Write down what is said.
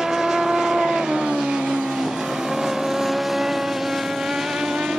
(no speech)